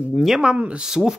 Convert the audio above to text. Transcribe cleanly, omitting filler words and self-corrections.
Nie mam słów,